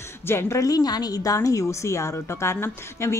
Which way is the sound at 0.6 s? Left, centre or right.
Left.